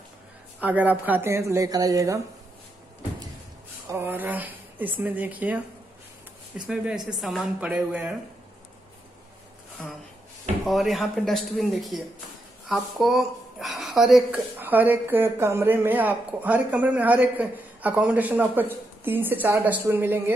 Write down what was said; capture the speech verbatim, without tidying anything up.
अगर आप खाते हैं तो लेकर आइएगा। और इसमें देखिए, इसमें भी ऐसे सामान पड़े हुए हैं। हाँ, और यहाँ पे डस्टबिन देखिए, आपको हर एक हर एक कमरे में आपको हर एक कमरे में हर एक अकोमोडेशन में आपको तीन से चार डस्टबिन मिलेंगे।